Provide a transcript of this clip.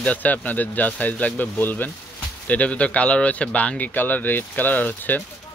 আছে, আপনাদের যা সাইজ লাগবে বলবেন। তো এটার ভিতরে কালার রয়েছে বাঙ্গি colour, red colour আর হচ্ছে।